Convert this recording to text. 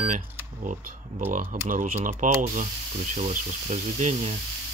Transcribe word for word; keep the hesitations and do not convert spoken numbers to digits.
Вот была обнаружена пауза, включилось воспроизведение.